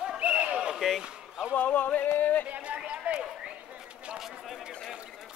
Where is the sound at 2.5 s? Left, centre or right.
Right.